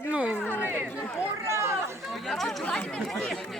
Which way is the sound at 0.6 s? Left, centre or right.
Right.